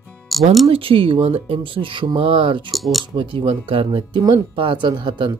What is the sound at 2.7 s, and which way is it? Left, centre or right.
Speech, centre.